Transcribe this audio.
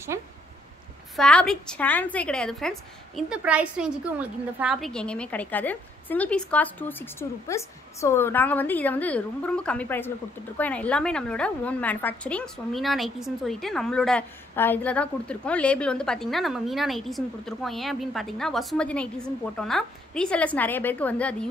Fabric சான்ஸே கிடையாது friends. இந்த ப்ரைஸ் ரேஞ்சுக்கு உங்களுக்கு இந்த ஃபேப்ரிக் எங்கேயுமே கிடைக்காது. Single piece cost 260 rupees. So நாங்கள் வந்து இதை வந்து ரொம்ப ரொம்ப கம்மி ப்ரைஸில் கொடுத்துட்ருக்கோம். ஏன்னா எல்லாமே நம்மளோட own manufacturing. So Meena நைட்டிஸ்ன்னு சொல்லிட்டு நம்மளோட இதில் தான் கொடுத்துருக்கோம். லேபிள் வந்து பார்த்திங்கன்னா நம்ம மீனா நைட்டிஸ்ன்னு கொடுத்துருக்கோம். ஏன் அப்படின்னு பார்த்தீங்கன்னா வசுமதி நைட்டிஸ்ன்னு போட்டோம்னா ரீசெல்லர்ஸ் நிறைய பேருக்கு வந்து அது.